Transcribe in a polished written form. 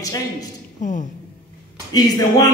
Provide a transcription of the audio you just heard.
Changed. He is the one.